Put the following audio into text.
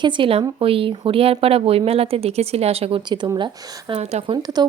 দেখেছিলাম ওই হরিহরপাড়া বইমেলাতে দেখেছিলে আশা করছি তোমরা। তখন তো।